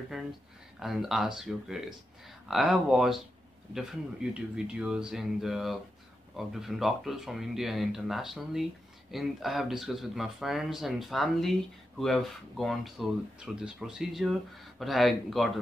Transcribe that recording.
And ask your queries. I have watched different YouTube videos of different doctors from India and internationally, and I have discussed with my friends and family who have gone through this procedure, but I got